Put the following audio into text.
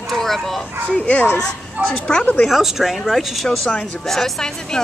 Adorable. She is. She's probably house trained, right? She shows signs of that. Shows signs of being